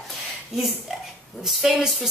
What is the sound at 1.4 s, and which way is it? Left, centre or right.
Speech, centre.